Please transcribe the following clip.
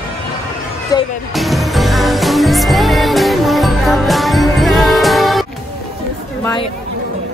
David. My.